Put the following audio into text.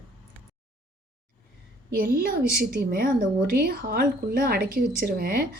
எல்லா விஷயத்தையுமே அந்த ஒரே ஹால்குள்ளே அடக்கி வச்சுருவேன்.